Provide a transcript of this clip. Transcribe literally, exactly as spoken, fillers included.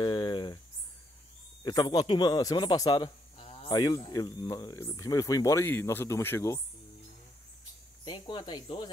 É, ele estava com a turma semana passada. Ah, aí ele, ele, ele foi embora e nossa turma chegou. Tem quanto aí? doze?